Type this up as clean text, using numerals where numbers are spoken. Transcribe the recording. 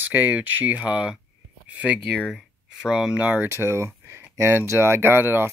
Sasuke Uchiha figure from Naruto, and I got it off.